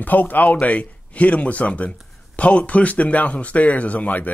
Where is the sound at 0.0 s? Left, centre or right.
Left.